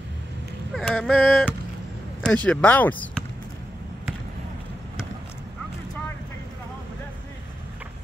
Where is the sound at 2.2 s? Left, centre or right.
Centre.